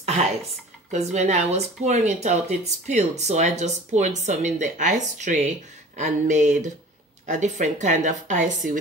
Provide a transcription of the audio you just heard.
Ice, because when I was pouring it out, it spilled. So I just poured some in the ice tray and made a different kind of Icee.